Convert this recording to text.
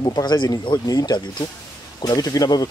Mpaka sasa ni interview tu. Kuna vitu vingine ambavyo.